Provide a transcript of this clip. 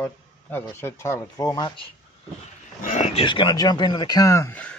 As I said, tailored floor mats. I'm just going to jump into the car.